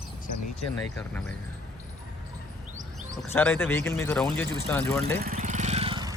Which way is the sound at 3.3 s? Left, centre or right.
Centre.